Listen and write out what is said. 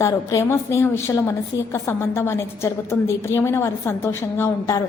ప్రేమ స్నేహం విషయంలో మనసు యొక్క సంబంధం అనేది జరుగుతుంది. ప్రియమైన వారు సంతోషంగా ఉంటారు.